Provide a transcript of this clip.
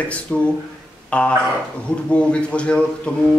Textu a hudbu vytvořil k tomu.